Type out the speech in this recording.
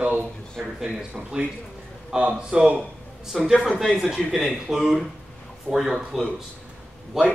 Everything is complete. So some different things that you can include for your clues. White.